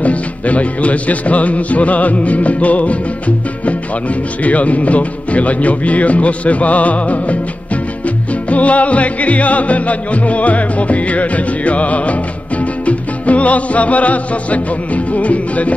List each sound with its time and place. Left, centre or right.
0.0 s music: left